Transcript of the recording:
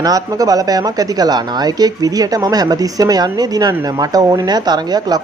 ධනාත්මක බලපෑමක් ඇති කළා. නායකයෙක් විදිහට මම හැමතිස්සෙම යන්නේ දිනන්න. මට ඕනේ නෑ තරගයක්.